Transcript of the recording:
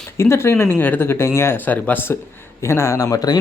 இந்த ட்ரெயினை நீங்கள் எடுத்துக்கிட்டீங்க, சாரி பஸ்ஸு, ஏன்னா நம்ம ட்ரெயின்.